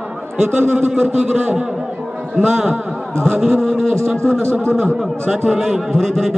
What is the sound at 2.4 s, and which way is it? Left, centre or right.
A man's voice, centre.